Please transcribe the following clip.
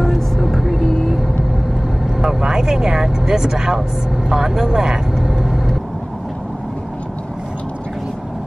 Oh, it's so pretty. Arriving at Vista House on the left.